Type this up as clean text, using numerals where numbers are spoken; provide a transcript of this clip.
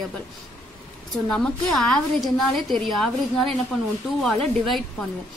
So நமக்கு ஆவரேஜ்னாலே தெரியும். ஆவரேஜ்னால என்ன பண்ணுவோம்? டூவால டிவைட் பண்ணுவோம்.